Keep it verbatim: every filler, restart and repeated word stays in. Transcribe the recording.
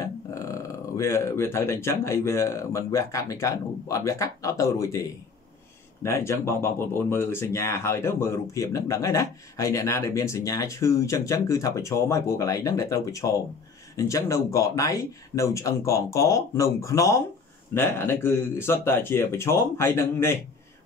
វាវាត្រូវតែអញ្ចឹងហើយ វាមិនវះកាត់មិនកើត អត់វះកាត់អត់ទៅរួចទេណា។ អញ្ចឹងបងបងប្អូនមើលសញ្ញាហើយទៅ មើលរូបភាពហ្នឹងដឹងហើយណា។ ហើយអ្នកណាដែលមានសញ្ញាឈឺអញ្ចឹងអញ្ចឹង គឺថាប្រឈមហើយ ព្រោះកន្លែងហ្នឹងដែលត្រូវប្រឈម។ អញ្ចឹងនៅកដៃ នៅឆ្អឹងកងក នៅខ្នងណា អានេះគឺសុទ្ធតែជាប្រឈមហើយនឹងនេះ។